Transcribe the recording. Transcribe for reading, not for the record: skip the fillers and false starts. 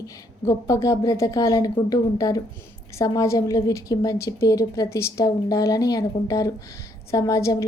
గొప్పగా బ్రతకాలనుకుంటూ ఉంటారు. సమాజంలో వీరికి మంచి పేరు ప్రతిష్ట ఉండాలని అనుకుంటారు. సమాజంలో.